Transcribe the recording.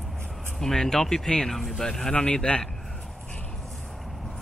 Oh man, don't be peeing on me, bud. I don't need that.